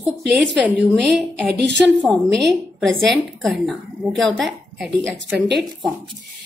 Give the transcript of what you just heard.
को place value में addition form में प्रेजेंट करना, वो क्या होता है? Expanded form.